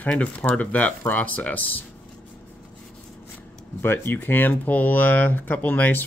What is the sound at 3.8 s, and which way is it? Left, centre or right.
Speech, left.